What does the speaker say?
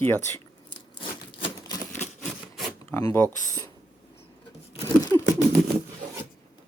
কি আছে? আনবক্স।